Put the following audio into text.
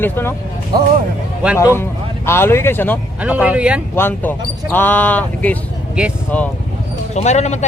To, no? Oo. 1-2. Parang alloy guys, ano? Anong relo yan? 1-2. Ah, guys. Guess. Oh. So mayroon naman tayo.